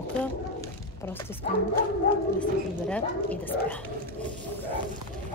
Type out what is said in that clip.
Просто искам да се прибера и да спя.